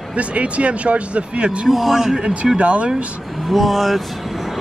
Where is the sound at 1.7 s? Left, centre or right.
Centre.